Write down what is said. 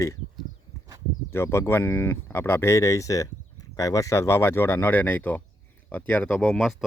જો ભગવાન આપણા ભેય રહી છે, કાંઈ વરસાદ વાવાઝોડા નડે નહીં તો. અત્યારે તો બહુ મસ્ત.